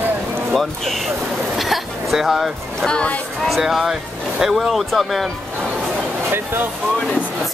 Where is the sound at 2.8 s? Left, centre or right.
Centre.